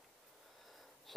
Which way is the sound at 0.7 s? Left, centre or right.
Centre.